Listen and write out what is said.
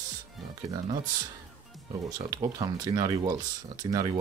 და აქედანაც როგორც ატყობთ, ანუ წინა რივალს.